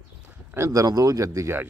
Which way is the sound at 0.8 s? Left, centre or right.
Right.